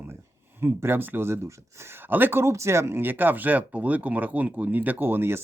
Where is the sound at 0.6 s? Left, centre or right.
Right.